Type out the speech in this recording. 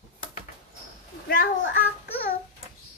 Perahu aku.